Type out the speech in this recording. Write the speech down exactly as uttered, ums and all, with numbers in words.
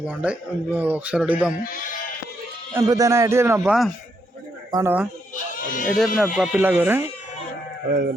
బాగుంటాయి. ఒకసారి అడుగుదాము. ఏం పెద్దయినా, ఎటు చెప్పినప్పా? బాగున్నావా? ఎటు చెప్పినప్పా పిల్ల గొర్రె?